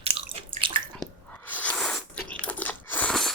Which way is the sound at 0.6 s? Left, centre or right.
Centre.